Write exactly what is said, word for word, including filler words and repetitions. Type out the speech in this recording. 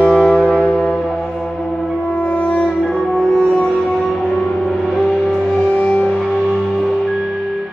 (no speech)